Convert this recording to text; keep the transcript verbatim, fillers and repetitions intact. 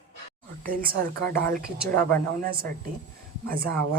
हॉटेलसारखा डाल खिचडा बनवण्यासाठी माझा आवाज.